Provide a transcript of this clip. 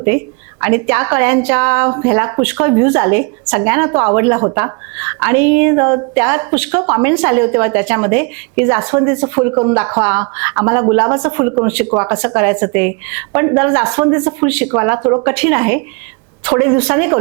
होते आणि त्या कळ्यांच्या ह्याला पुष्कळ व्ह्यूज आले, सगळ्यांना तो आवडला होता. आणि त्यात पुष्कळ कॉमेंट्स आले होते त्याच्यामध्ये की जास्वंदीचं फूल करून दाखवा, आम्हाला गुलाबाचं फूल करून शिकवा कसं करायचं ते. पण जरा जास्वंदीचं फूल शिकवायला थोडं कठीण आहे, थोडे दिवसांनी करू.